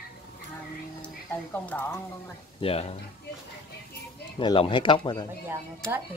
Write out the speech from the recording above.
Từ con đoạn luôn rồi. Dạ. Này lòng hay cốc rồi. Bây giờ mà kết thì.